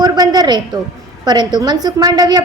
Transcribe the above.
પોરબંદર રહેતો, પરંતુ મનસુખ માંડવિયા.